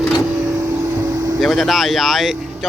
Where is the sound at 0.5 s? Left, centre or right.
Right.